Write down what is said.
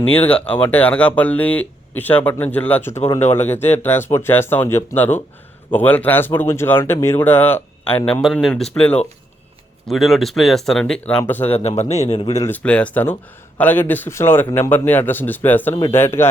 నియర్గా అంటే అనకాపల్లి, విశాఖపట్నం జిల్లా చుట్టుపక్కల ఉండే వాళ్ళకైతే ట్రాన్స్పోర్ట్ చేస్తామని చెప్తున్నారు. ఒకవేళ ట్రాన్స్పోర్ట్ గురించి కావాలంటే మీరు కూడా ఆయన నెంబర్ని నేను వీడియోలో డిస్ప్లే చేస్తానండి. రాంప్రసాద్ గారి నెంబర్ని నేను వీడియోలో డిస్ప్లే చేస్తాను. అలాగే డిస్క్రిప్షన్లో వారి నెంబర్ని, అడ్రస్ని డిస్ప్లే చేస్తాను. మీరు డైరెక్ట్గా.